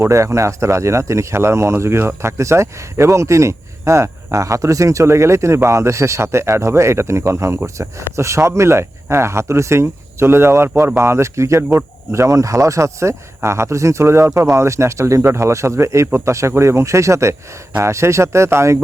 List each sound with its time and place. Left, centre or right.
0.0 s speech: right